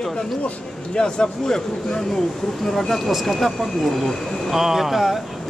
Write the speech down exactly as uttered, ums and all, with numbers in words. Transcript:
Это нож для забоя крупно, ну, крупнорогатого скота по горлу. А. Это.